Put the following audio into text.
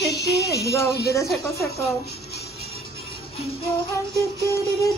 Go do the circle, circle.